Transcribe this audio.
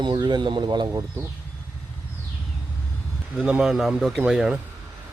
മുഴുവൻ നമ്മൾ വളം കൊടുത്തു. ഇത് നമ്മൾ നാംഡോക്കി മൈയാണ്.